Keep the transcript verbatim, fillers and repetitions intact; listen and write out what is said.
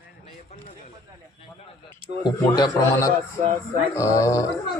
खूप मोठ्या प्रमाणात.